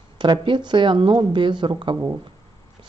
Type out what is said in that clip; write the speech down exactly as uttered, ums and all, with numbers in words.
Трапеция, но без рукавов.